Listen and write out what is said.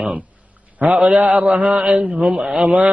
هؤلاء الرهائن هم أمام.